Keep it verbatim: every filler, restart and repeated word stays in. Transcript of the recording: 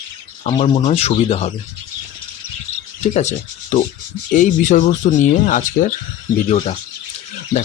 আমার মনে হয় সুবিধা হবে, ঠিক আছে? তো এই বিষয়বস্তু নিয়ে আজকের ভিডিওটা। দেখো।